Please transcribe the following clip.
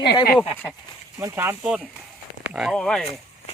ไกลผู้ มันสามต้น ไป เอาไว้